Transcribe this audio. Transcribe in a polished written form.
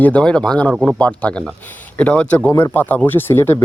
দিয়ে দেওয়া হয়, এটা ভাঙানোর কোনো পার্ট থাকে না। এটা হচ্ছে গমের পাতা ভুসি সিলেটে।